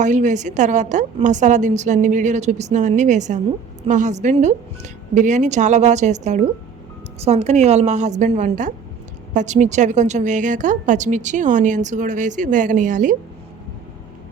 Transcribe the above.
Oil వేసి తర్వాత మసాలా దినుసులన్నీ వీడియోలో చూపిస్తున్నవన్నీ వేసాము. మా హస్బెండ్ బిర్యానీ చాలా బాగా చేస్తాడు. సో అందుకని ఇవాళ మా హస్బెండ్ వంట. పచ్చిమిర్చి అవి కొంచెం వేగాక పచ్చిమిర్చి, ఆనియన్స్ కూడా వేసి వేగనీయాలి.